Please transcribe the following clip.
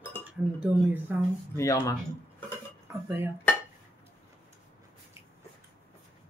很多米饭。你要吗？我不要。